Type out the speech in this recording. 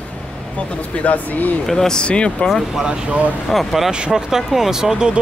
Faltando uns pedacinhos. Pedacinho, pá. Seu para-choque. Ah, para-choque tá como? É só o Dodô.